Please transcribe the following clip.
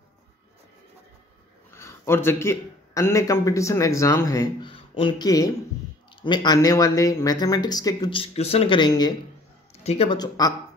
और जबकि अन्य कंपटीशन एग्ज़ाम हैं उनके में आने वाले मैथमेटिक्स के कुछ क्वेश्चन करेंगे। ठीक है बच्चों,